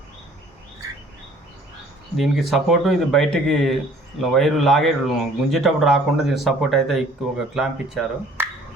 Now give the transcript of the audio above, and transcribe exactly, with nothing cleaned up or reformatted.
దీనికి సపోర్టు ఇది బయటికి వైరు లాగే గుంజేటప్పుడు రాకుండా దీనికి సపోర్ట్ అయితే ఒక క్లాంప్ ఇచ్చారు.